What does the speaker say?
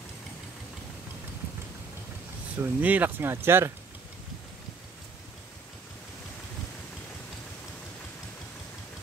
Sunyi lak ngajar.